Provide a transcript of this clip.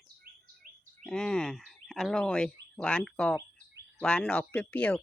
อร่อย หวานกรอบ หวานออกเปรี้ยวๆ